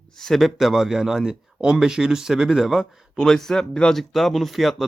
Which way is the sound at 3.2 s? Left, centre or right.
Centre.